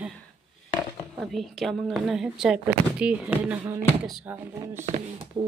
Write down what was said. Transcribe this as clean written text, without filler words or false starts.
अभी क्या मंगाना है, चाय पत्ती है, नहाने का साबुन, शैम्पू।